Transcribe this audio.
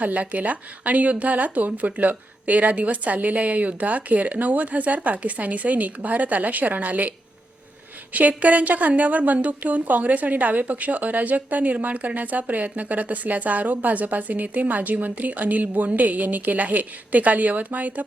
हल्ला केला आणि युद्धाला तोंड फुटलं. 13 दिवस चाललेल्या या युद्धाअखेर 90,000 पाकिस्तानी सैनिक भारताला शरण आले. शेतकऱ्यांच्या खांद्यावर बंदूक ठेवून काँग्रेस आणि डावे पक्ष अराजकता निर्माण करण्याचा प्रयत्न करत असल्याचा आरोप भाजपाचे नेते, माजी मंत्री अनिल बोंडे यांनी केला आहे. ते काल यवतमाळ इथं.